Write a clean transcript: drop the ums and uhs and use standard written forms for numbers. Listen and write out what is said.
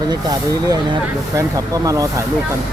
รรยากาศไปเรื่อยๆนะครับเดี๋ยวแฟนคลับก็มารอถ่ายรูปกัน